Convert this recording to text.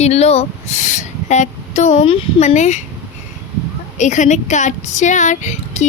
একদম মানে এখানে কাটছে আর কি।